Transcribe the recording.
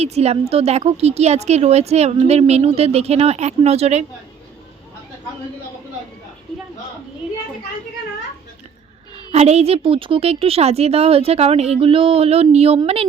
ছিলাম। তো দেখো কি কি আজকে রয়েছে আমাদের মেনুতে, দেখে নাও এক নজরে। আর এই যে পুচকুকে একটু সাজিয়ে দেওয়া হয়েছে, কারণ এগুলো হলো নিয়ম, মানে।